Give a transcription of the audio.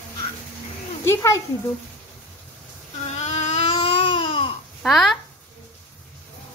की खाइ छी तू? हाँ।